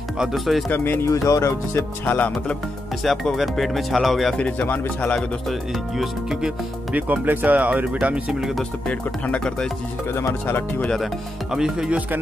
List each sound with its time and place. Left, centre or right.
0.2 s speech: centre
0.7 s speech: left
1.0 s speech: left
2.0 s speech: left
3.0 s speech: centre
4.4 s speech: left
6.9 s speech: right
8.3 s speech: centre
8.8 s speech: left
11.5 s speech: centre